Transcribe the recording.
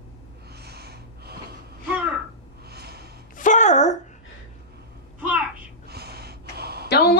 Fur! Fur? Flash! Don't